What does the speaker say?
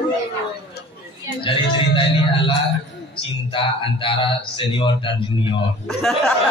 Jadi cerita ini adalah cinta antara senior dan junior.